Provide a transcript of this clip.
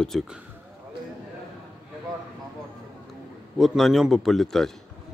Вот на нем бы полетать.